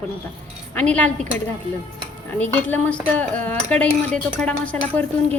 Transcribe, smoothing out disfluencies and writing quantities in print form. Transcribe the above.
पण होता आणि लाल तिखट घातलं आणि घेतलं मस्त कढईमध्ये तो खडा मसाला परतून.